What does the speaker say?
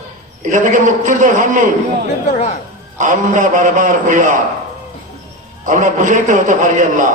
এটা থেকে মুক্তির দরকার নেই। আমরা বারবার কইয়া আমরা বুঝাইতে হতে পারি না।